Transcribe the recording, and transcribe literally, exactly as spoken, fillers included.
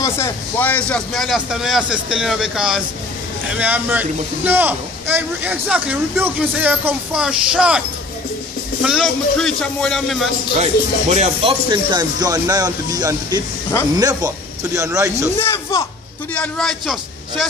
Say, boy, it's just me understand what you say still, you know, because I mean, I'm no, hey, exactly. Rebuke him, say you come far short. I love my creature more than me, man. Right. But they have oftentimes drawn nigh unto thee and it, huh? Never to the unrighteous. Never to the unrighteous. So you